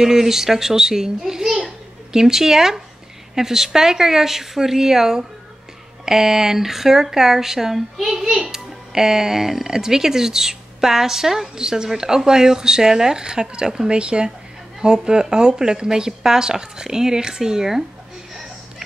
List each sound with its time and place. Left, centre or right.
0.0 s speech: centre